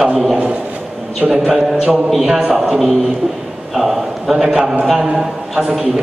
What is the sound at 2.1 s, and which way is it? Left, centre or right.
Speech, centre.